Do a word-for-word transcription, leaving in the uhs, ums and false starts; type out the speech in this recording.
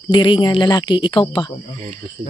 Diri nga lalaki, ikaw pa.